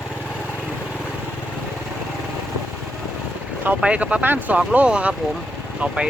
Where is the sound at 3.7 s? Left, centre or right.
Centre.